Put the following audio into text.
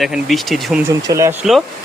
দেখেন বৃষ্টি ঝুমঝুম চলে আসলো।